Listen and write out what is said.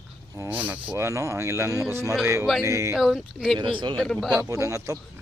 Oh, nakuha no ang ilang rosemary ug ni Mirasol nagguba pod ang atop.